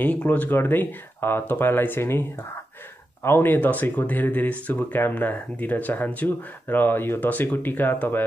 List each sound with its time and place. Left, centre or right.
0.0 s speech: centre
3.3 s speech: left